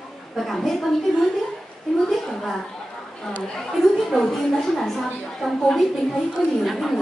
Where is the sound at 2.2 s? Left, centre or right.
Centre.